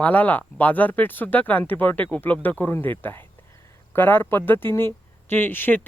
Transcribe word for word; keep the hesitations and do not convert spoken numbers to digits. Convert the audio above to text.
मालाला बाजारपेठसुद्धा क्रांती बायोटेक उपलब्ध करून देत आहे. करार पद्धतीने जी शेती.